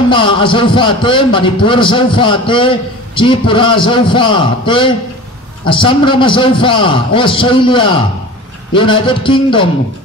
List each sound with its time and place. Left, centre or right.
0.1 s a man's voice: centre